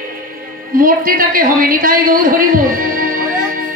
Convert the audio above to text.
মরতে তাকে হবে। নিতাই গৌর হরি বল।